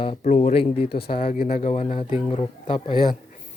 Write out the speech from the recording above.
Flooring dito sa ginagawa nating rooftop. Ayan.